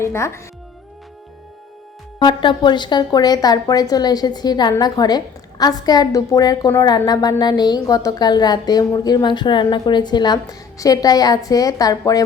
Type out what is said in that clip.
না। ঘরটা পরিষ্কার করে তারপরে চলে এসেছি রান্নাঘরে। আজকে আর দুপুরের কোনো রান্না বান্না নেই। গতকাল রাতে মুরগির মাংস রান্না করেছিলাম, সেটাই আছে। তারপরে।